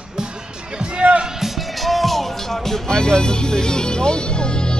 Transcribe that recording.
Alter, das ist rauskommen.